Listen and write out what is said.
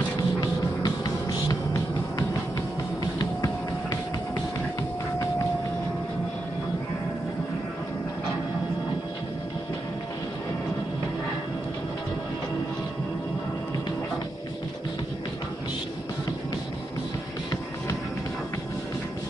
(no speech)